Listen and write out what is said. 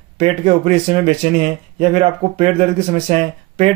पेट के ऊपरी हिस्से में बेचैनी है या फिर आपको पेट दर्द की समस्या है, पेट।